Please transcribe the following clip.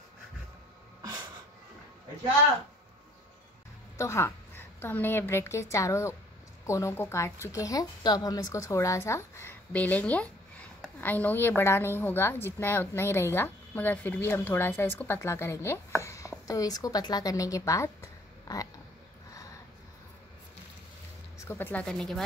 तो हाँ, तो हमने ये ब्रेड के चारों कोनों को काट चुके हैं। तो अब हम इसको थोड़ा सा बेलेंगे। I know ये बड़ा नहीं होगा, जितना है उतना ही रहेगा, मगर फिर भी हम थोड़ा सा इसको पतला करेंगे। तो इसको पतला करने के बाद।